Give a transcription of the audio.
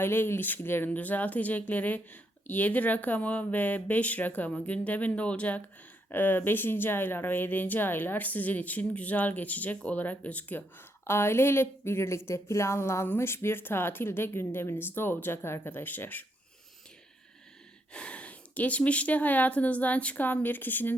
Aile ilişkilerini düzeltecekleri 7 rakamı ve 5 rakamı gündeminde olacak. 5. aylar ve 7. aylar sizin için güzel geçecek olarak gözüküyor. Aileyle birlikte planlanmış bir tatil de gündeminizde olacak arkadaşlar. Geçmişte hayatınızdan çıkan bir kişinin